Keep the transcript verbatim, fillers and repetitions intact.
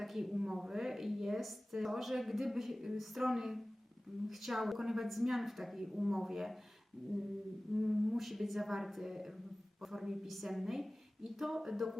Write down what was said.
Takiej umowy jest to, że gdyby strony chciały dokonywać zmian w takiej umowie, musi być zawarty w formie pisemnej i to dokument.